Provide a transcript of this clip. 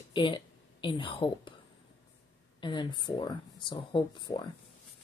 It in hope. And then 4. So hope for.